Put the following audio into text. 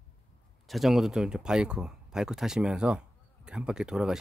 자전거도 또 이제 바이크 타시면서 이렇게 한 바퀴 돌아가시.